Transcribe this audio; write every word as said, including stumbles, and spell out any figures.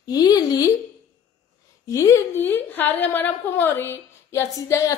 Yili yili hare mwana mkomori yatsida.